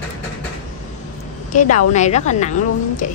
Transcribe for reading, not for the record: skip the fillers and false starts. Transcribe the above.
Cái đầu này rất là nặng luôn anh chị.